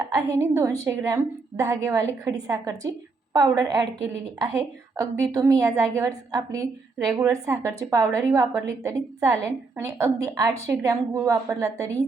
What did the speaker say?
आहे आणि 200 ग्रॅम धागेवाले खडी साखरची पावडर ॲड केलेली आहे. अगदी तुम्ही या जागेवर आपली रेग्युलर साखरची पावडरही वापरली तरी चालेल आणि अगदी 800 ग्रॅम गूळ वापरला तरी.